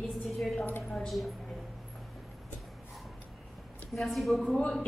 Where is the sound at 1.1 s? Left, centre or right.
Centre.